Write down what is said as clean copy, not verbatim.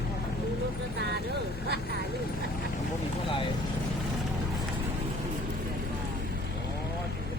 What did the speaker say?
ดูรถตาเด้อ ข้างบนอีกเท่าไหร่ อ๋อ